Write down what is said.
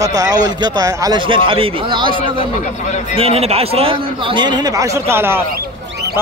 قطع أو القطع على إيش قد حبيبي؟ على 10 ذني. اثنين هنا ب10، اثنين هنا ب10,000.